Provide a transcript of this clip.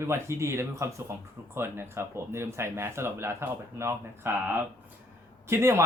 เป็นวันที่ดีและมีความสุขของทุกคนนะครับผมอย่าลืมใส่แมสตลอดเวลาถ้าออกไปข้างนอกนะครับ คลิปนี้ออกมา